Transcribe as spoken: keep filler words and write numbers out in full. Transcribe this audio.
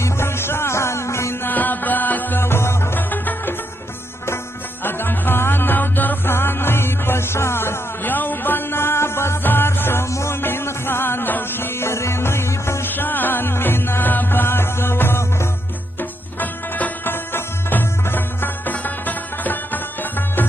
پشان مینا باکوه. ادم خان او درخانۍ پشان یو بل نه بازار شو مومن خان او شیرینۍ پشان مینا باکوه.